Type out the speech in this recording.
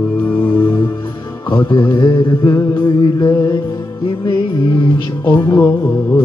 Kader böyle imiş ağlar.